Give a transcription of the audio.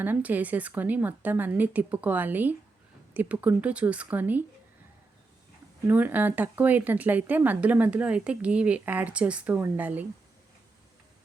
మనం చేసేసుకొని మొత్తం అన్నీ తిప్పుకోవాలి. తిప్పుకుంటూ చూసుకొని నూనె తక్కువ అయినట్లయితే మధ్యలో మధ్యలో అయితే గీ యాడ్ చేస్తూ ఉండాలి.